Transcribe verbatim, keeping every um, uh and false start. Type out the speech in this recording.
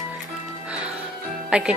ไปไ